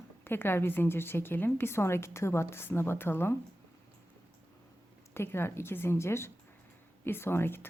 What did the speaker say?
Tekrar bir zincir çekelim. Bir sonraki tığ battısına batalım. Tekrar iki zincir. Bir sonraki